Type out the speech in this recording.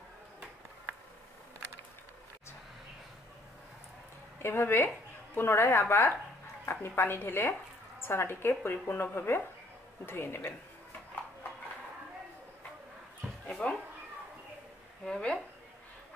এভাবে পুনরায় আবার আপনি পানি ঢেলে ছানাটিকে পরিপূর্ণভাবে ধুয়ে নেবেন এবং এভাবে।